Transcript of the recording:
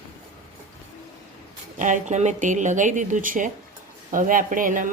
આ રીતના મેં તેલ લગાવી દીધું છે. હવે આપણે એનામાં